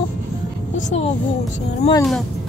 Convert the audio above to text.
Ну, слава богу, все нормально.